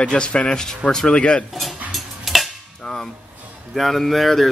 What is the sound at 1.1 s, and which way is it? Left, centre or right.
Speech, left.